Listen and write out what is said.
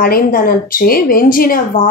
அடைந்தனற்றே வெஞ்சின.